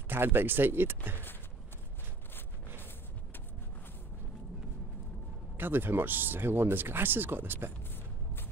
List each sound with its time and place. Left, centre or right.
0.1 s speech: right
5.6 s speech: right